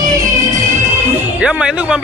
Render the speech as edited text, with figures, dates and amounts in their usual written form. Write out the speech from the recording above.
ఏమ్మా ఎందుకు?